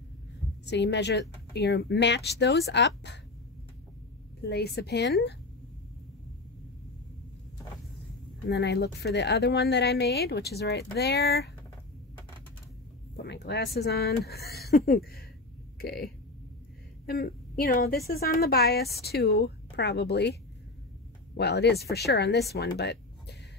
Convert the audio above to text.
So you match those up, place a pin, and then I look for the other one that I made, which is right there. Put my glasses on. Okay. And you know, this is on the bias too, probably. Well, it is for sure on this one, but